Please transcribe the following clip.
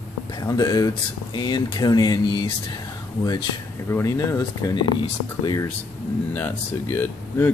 Pound of oats and Conan yeast, which everybody knows Conan yeast clears not so good.